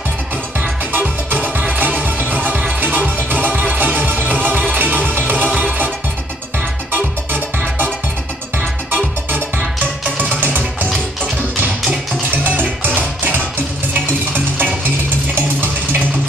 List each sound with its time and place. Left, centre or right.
0.6 s music: right
6.9 s music: right
12.3 s music: right
15.3 s a sound: right